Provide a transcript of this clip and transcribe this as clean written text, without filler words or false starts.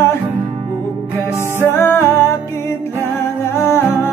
ug kasakit lang.